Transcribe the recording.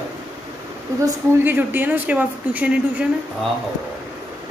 तो स्कूल की छुट्टी है ना, उसके बाद ट्यूशन ही ट्यूशन है। हाँ।